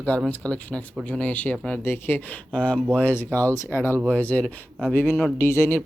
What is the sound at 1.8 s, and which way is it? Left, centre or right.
Speech, left.